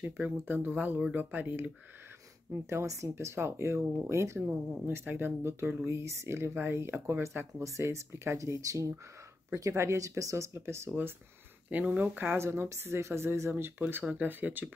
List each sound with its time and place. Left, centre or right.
0.0 s speech: right
2.6 s speech: right
4.6 s speech: centre
4.8 s speech: right
7.6 s speech: right
9.6 s speech: right
11.7 s speech: right
12.4 s speech: right